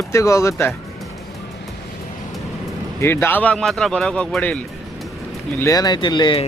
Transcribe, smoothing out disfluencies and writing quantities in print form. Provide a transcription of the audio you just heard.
ತಿರುಪ್ತಿಗೆ ಹೋಗುತ್ತೆ. ಈ ಡಾಬಾಗ ಮಾತ್ರ ಬರೋಕೆ ಹೋಗ್ಬೇಡಿ. ಇಲ್ಲಿ ಏನೈತಿ ಇಲ್ಲಿ?